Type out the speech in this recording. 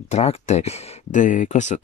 Tracte de căsătorie.